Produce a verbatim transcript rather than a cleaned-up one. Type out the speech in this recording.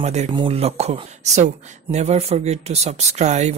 আমাদের মূল লক্ষ্য। So never forget to subscribe.